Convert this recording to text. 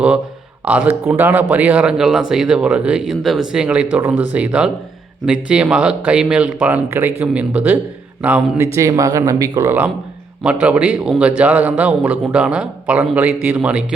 அதுக்குண்டான பரிகாரங்கள்லாம் செய்த பிறகு இந்த விஷயங்களை தொடர்ந்து செய்தால் நிச்சயமாக கைமேல் பலன் கிடைக்கும் என்பது நாம் நிச்சயமாக நம்பிக்கொள்ளலாம். மற்றபடி உங்கள் ஜாதகம்தான் உங்களுக்கு உண்டான பலன்களை தீர்மானிக்கும்.